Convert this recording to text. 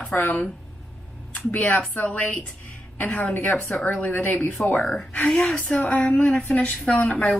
From being up so late and having to get up so early the day before. Yeah, so I'm gonna finish filling up my